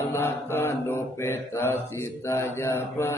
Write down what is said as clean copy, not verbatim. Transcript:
rakkhaṇūpetā sītāya